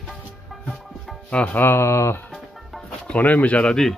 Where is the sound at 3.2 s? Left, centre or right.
Left.